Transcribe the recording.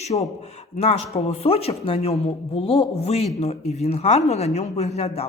Щоб наш колосочок на ньому було видно і він гарно на ньому виглядав.